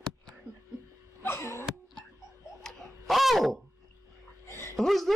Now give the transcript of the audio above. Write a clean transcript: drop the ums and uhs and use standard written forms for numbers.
Oh! Who's